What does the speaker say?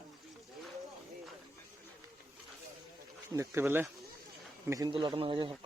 দেখতে পেলে মেশিন তো লাটানো গেছে সব।